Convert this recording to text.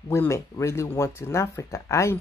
women really want in Africa. I